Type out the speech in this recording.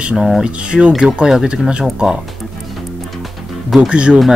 しな。一応魚介あげときましょうか。極上。